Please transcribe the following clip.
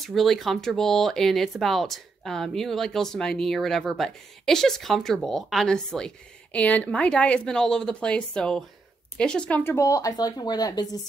Really comfortable, and it's about, you know, like goes to my knee or whatever, but it's just comfortable, honestly. And my diet has been all over the place, so it's just comfortable. I feel like I can wear that business.